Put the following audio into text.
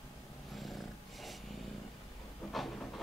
(no speech)